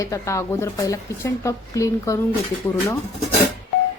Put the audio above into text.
आता अगोदर पहिला kitchen top clean करून घेते पूर्ण.